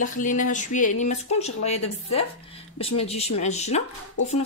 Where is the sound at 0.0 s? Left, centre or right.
Left.